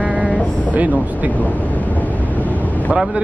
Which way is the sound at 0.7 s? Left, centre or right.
Right.